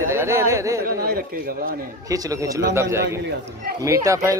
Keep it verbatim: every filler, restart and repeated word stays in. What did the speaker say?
अरे अरे अरे अरे नहीं रखेगा, घबरा नहीं। खींच लो खींच लो, दब जाएगी। मीठा फैल।